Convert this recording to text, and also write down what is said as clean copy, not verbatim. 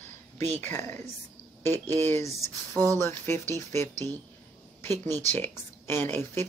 Because it is full of 50-50 pick-me chicks. And a